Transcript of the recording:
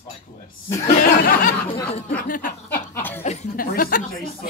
Cyclists. Preston J.